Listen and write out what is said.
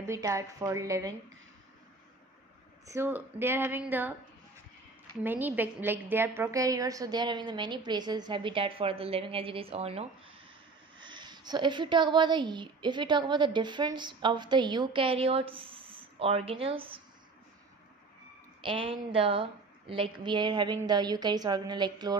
Habitat for living. So they are having the many, like they are prokaryotes, so they are having the many places habitat for the living, as you guys all know. So if you talk about the difference of the eukaryotes organelles and the, like we are having the eukaryotes organelle like